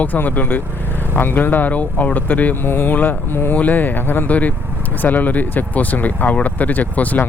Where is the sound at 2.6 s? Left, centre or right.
Left.